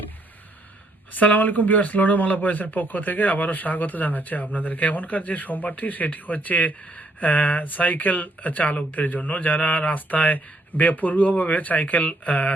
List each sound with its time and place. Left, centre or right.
1.1 s speech: left